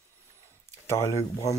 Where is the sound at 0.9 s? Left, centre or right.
Left.